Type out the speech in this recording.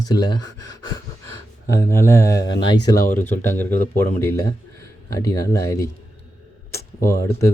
இல்லை, அதனால் நாய்ஸ் எல்லாம் வரும்னு சொல்லிட்டு அங்கே இருக்கிறத போட முடியல. அடி நல்லா அடி. ஓ, அடுத்தது.